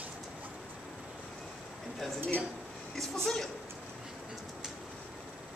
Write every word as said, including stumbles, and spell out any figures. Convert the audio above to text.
In Tanzania is for sale.